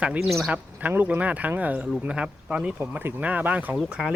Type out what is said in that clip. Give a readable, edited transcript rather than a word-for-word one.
สรรคนิดนึงนะครับ ทั้งลูกระนาดทั้งหลุมนะครับ ตอนนี้ผมมาถึงหน้าบ้านของลูกค้า